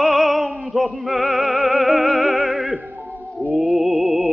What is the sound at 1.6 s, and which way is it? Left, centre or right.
Music, centre.